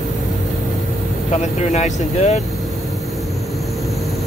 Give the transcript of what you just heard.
Coming through nice and good.